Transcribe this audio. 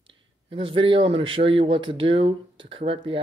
In this video, I'm going to show you what to do to correct the